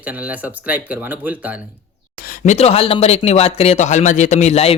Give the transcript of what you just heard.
ચેનલને સબસ્ક્રાઇબ કરવાનું ભૂલતા નહીં. મિત્રો, હાલ નંબર 1ની વાત કરીએ તો હાલમાં જે તમે લાઈવ